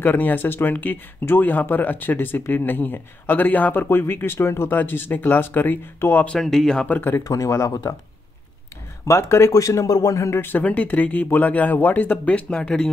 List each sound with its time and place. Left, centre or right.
0.0 s speech: left
4.7 s speech: left
6.3 s speech: centre
6.9 s speech: left
7.2 s speech: left
9.0 s speech: left
9.5 s speech: left
10.6 s speech: left